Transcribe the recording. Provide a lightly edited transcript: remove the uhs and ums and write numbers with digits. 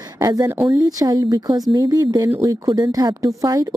as an only child because maybe then we couldn't have to fight.